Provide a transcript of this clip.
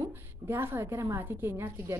Gaafa gara maatii keenyaatti.